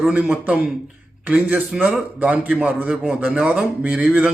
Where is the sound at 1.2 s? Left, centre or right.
Right.